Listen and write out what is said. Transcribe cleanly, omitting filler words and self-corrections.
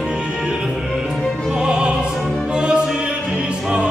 Ihr das, was ihr dies.